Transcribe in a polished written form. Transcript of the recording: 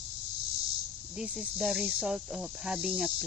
This is the result of having a